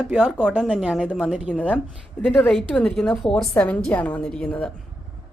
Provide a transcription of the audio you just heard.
Pure cotton തന്നെയാണ് ഇത് വന്നിരിക്കുന്നത്. ഇതിന്റെ റേറ്റ് വന്നിരിക്കുന്നത് 470 ആണ് വന്നിരിക്കുന്നത്.